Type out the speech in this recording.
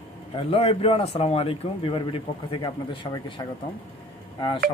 Hello everyone, আসসালামু আলাইকুম। বিভার বিডির পক্ষ থেকে আপনাদের সবাইকে স্বাগতম।